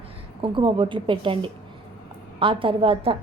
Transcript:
కుంకుమ బొట్లు పెట్టండి. ఆ తర్వాత.